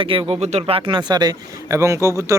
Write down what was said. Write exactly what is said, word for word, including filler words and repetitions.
কবুতর পাখনা ছাড়ে এবং কবুতর।